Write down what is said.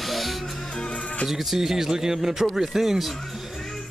As you can see, he's looking up inappropriate things.